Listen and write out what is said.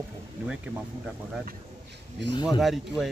Niweke mafuta kwa gari. Ninunua gari ikiwa.